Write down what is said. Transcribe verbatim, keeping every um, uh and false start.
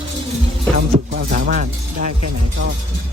ทำสุดความสามารถได้แค่ไหนก็